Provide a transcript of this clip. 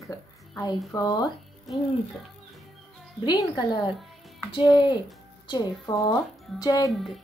I for ink. Green color. J, J for jug.